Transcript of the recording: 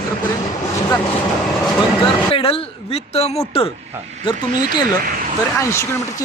किलोमीटरपर्यंत जाते. पण जर pedal with motor जर तुम्ही हे केलं तर 80 किलोमीटर.